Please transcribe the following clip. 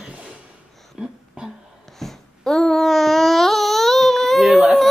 Yeah, last